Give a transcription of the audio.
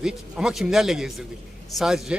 Ama kimlerle gezdirdik? Sadece